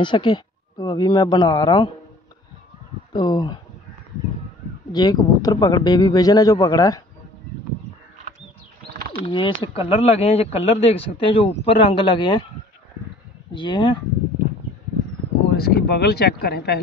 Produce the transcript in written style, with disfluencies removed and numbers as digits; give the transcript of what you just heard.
सके तो अभी मैं बना रहा हूँ। तो ये कबूतर पकड़ बेबी पिजन है जो पकड़ा है। ये इसे कलर लगे हैं, ये कलर देख सकते हैं जो ऊपर रंग लगे हैं ये हैं। और इसकी बगल चेक करें पहले।